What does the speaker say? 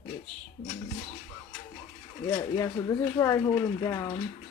Which means, yeah, so this is where I hold him down.